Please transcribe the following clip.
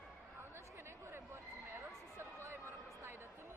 Ali znaš kaj, najgore borcima, jer on se sad u glavi mora postaviti da to nije.